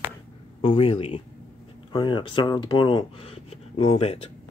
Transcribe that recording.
Oh, really? Hurry up, start up the portal a little bit.